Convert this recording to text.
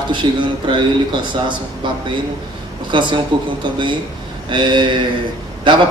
Chegando para ele, cansaço batendo, eu cansei um pouquinho também. Dava.